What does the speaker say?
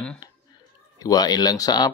Hiwain lang sa